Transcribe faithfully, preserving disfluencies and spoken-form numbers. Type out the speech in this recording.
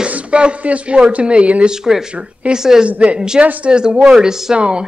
Spoke this word to me in this scripture. He says that just as the word is sown,